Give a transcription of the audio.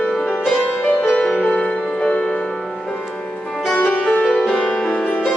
(no speech)